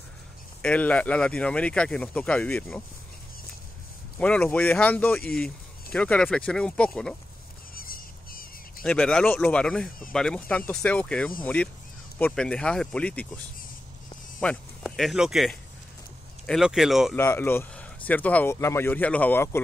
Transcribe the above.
la Latinoamérica que nos toca vivir, ¿no? Bueno, los voy dejando y quiero que reflexionen un poco, ¿no? De verdad, los varones valemos tanto cebo que debemos morir por pendejadas de políticos. Bueno, es lo que la mayoría de los abogados.